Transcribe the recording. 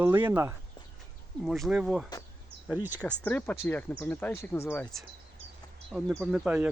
Долина, можливо, річка Стрипа чи як, не пам'ятаєш, як називається? От не пам'ятаю, як.